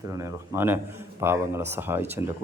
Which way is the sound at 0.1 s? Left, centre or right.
Centre.